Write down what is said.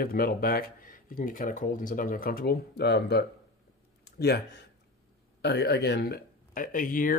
Have the metal back, you can get kind of cold and sometimes uncomfortable. But yeah, again, a year.